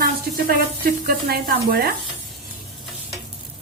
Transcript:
नॉनस्टिकच्या तव्यात चिटकत नाहीत आंबोळ्या.